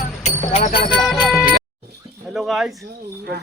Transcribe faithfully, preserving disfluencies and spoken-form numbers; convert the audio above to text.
Hello guys.